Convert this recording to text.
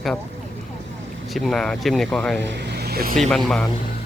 ครับ คลิปหน้าคลิปนี้ก็ให้ FC มันมาน